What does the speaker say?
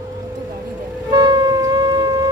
কত গাড়ি দেখ।